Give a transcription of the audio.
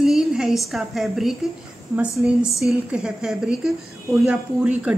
Muslin है इसका fabric, muslin silk है फैब्रिक, और यह पूरी।